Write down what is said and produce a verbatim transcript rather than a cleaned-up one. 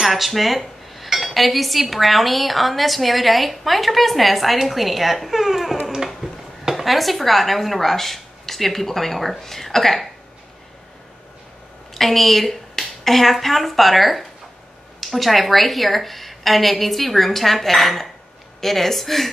Attachment. And if you see brownie on this from the other day, mind your business. I didn't clean it yet. I honestly forgot and I was in a rush because we had people coming over. Okay. I need a half pound of butter, which I have right here, and it needs to be room temp, and it is.